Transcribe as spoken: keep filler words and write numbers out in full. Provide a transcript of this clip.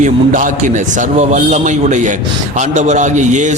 உண்டாக்கின சர்வ வல்லமையுடைய ஆண்டவராகிய இயேசு.